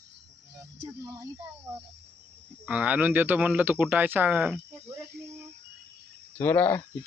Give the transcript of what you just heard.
आणून देतो म्हणलं तर कुठं आहे सांग. झोरा.